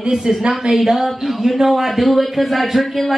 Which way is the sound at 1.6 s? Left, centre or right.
Centre.